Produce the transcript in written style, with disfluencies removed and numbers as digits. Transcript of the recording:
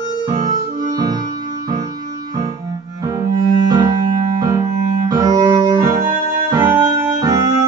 (no speech)